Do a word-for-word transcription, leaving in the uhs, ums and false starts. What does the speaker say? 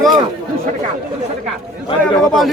দুশো টাকা, দুশো টাকা।